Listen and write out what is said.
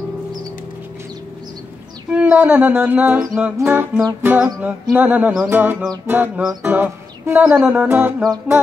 Na na na na na na na na na na na na na na na na na na na na na na na na.